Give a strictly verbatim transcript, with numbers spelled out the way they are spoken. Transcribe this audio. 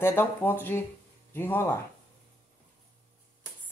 Até dar o ponto de, de enrolar.